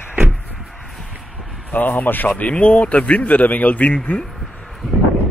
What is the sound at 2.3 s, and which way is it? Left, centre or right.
Speech, left.